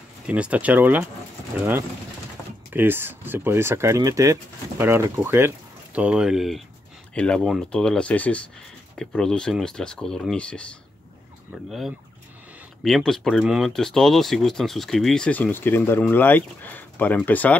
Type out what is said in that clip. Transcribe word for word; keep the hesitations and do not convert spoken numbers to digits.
Tiene esta charola, ¿verdad? Que es, se puede sacar y meter para recoger todo el, el abono, todas las heces que producen nuestras codornices, ¿verdad? Bien, pues por el momento es todo. Si gustan suscribirse, si nos quieren dar un like para empezar.